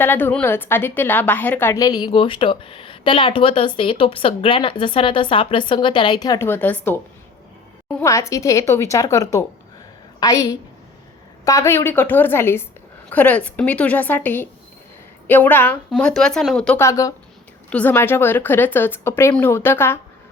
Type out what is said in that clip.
त्याला धरूनच आदित्यला बाहेर काढलेली गोष्ट त्याला आठवत असते. तो सगळ्यांना जसा ना तसा प्रसंग त्याला इथे आठवत असतो. तेव्हाच इथे तो विचार करतो, आई का गं एवढी कठोर झालीस? खरंच मी तुझ्यासाठी एवढा महत्त्वाचा नव्हतो का गं? तुझं माझ्यावर खरंचच प्रेम नव्हतं का?